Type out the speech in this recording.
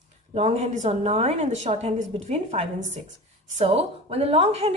Long hand is on 9 and the short hand is between 5 and 6. So when the long hand